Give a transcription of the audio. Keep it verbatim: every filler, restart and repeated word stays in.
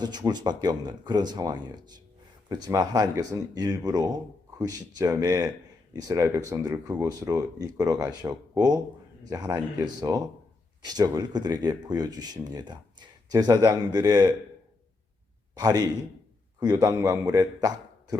죽을 수밖에 없는 그런 상황이었죠. 그렇지만 하나님께서는 일부러 그 시점에 이스라엘 백성들을 그곳으로 이끌어 가셨고 이제 하나님께서 기적을 그들에게 보여주십니다. 제사장들의 발이 그 요단강물에 딱.